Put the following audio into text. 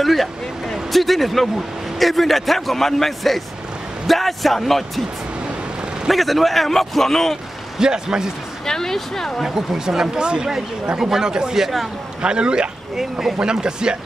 Hallelujah. Cheating is not good. Even the Ten Commandments says, "Thou shalt not cheat." Na kɛsɛ no ɛmmɔ korɔ no. Yes, my sisters. Nyame nhyira wo. Nyankopɔn nsɛm nyam kɛseɛ. Nyankopɔn nyam kɛseɛ. Hallelujah. Nyankopɔn nyam kɛseɛ.